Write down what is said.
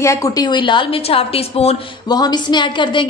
है कुटी हुई लाल मिर्च हाफ टी स्पून, वो हम इसमें ऐड कर देंगे।